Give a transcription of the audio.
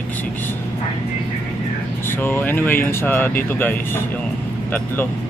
6. So anyway, yung sa dito guys, yung tatlo.